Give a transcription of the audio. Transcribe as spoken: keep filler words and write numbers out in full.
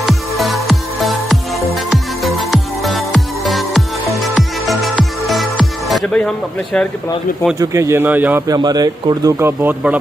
अच्छा भाई, हम अपने शहर के प्लाजा में पहुंच चुके हैं। ये ना यहाँ पे हमारे कुर्दू का बहुत बड़ा।